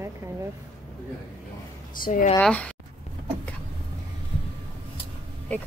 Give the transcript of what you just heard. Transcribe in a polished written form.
Kind of. So yeah. Ik.